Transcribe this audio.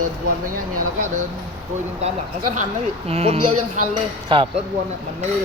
ดินวนไปเงี้ยเมียแล้วก็เดินโกยตามหลังมันก็ทันนะพี่คนเดียวยังทันเลย ครับ รถวนเนี่ยมันไม่ได้